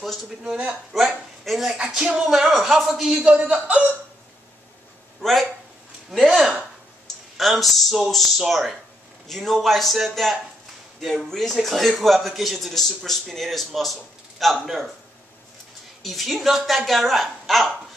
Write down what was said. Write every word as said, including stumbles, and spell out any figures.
Supposed to be doing that, right? And like, I can't move my arm. How fucking you go to go, oh! Right? Now, I'm so sorry. You know why I said that? There is a clinical application to the supraspinatus muscle, uh, nerve. If you knock that guy right out,